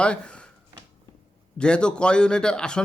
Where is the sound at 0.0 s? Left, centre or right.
Left.